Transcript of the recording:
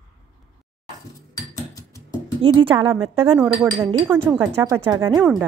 ఇది చాలా మెత్తగా నూరకూడదండి, కొంచెం కచ్చాపచ్చాగానే ఉండాలి.